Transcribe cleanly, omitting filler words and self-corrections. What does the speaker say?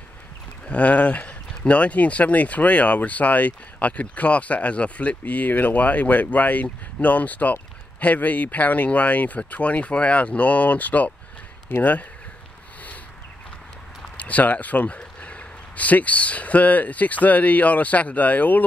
1973, I would say I could class that as a flip year in a way, where it rained non-stop, heavy pounding rain for 24 hours non-stop, you know. So that's from 6:30 on a Saturday all the